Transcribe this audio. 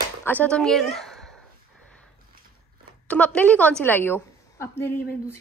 अच्छा, तुम अपने लिए कौन सी लाई हो? अपने लिए मैं दूसरी।